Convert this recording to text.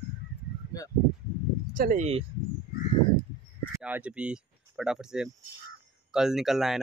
चले आज अभी फटाफट से कल निकलना है।